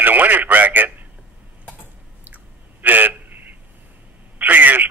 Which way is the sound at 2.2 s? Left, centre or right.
Right.